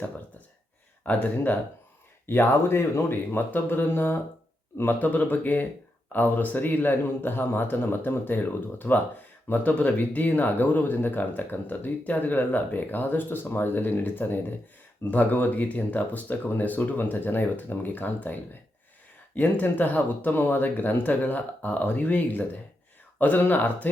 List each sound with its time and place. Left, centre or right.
1.0 s speech: left